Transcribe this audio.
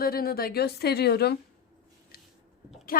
Da gösteriyorum.